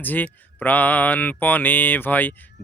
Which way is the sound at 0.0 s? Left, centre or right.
Left.